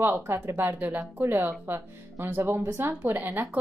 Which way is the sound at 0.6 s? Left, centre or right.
Right.